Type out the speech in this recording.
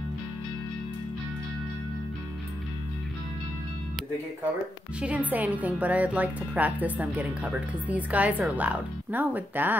Did they get covered? She didn't say anything, but I'd like to practice them getting covered because these guys are loud. Not with that.